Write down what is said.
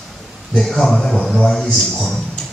เด็กเข้ามาทั้งหมด120 คน